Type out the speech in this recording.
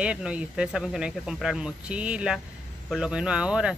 Y ustedes saben que no hay que comprar mochila, por lo menos ahora.